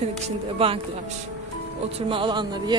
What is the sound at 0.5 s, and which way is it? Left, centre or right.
Speech, right.